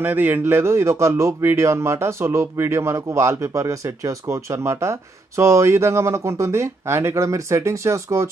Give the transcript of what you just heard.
అనేది ఎండ్ లేదు, ఇది ఒక లూప్ వీడియో అనమాట. So loop video మనకు వాల్ పేపర్గా సెట్ చేసుకోవచ్చు అనమాట. సో ఈ విధంగా మనకు ఉంటుంది. అండ్ ఇక్కడ మీరు సెట్టింగ్స్ చేసుకోవచ్చు.